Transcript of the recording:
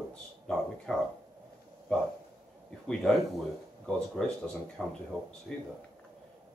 Works? No, we can't. But if we don't work, God's grace doesn't come to help us either.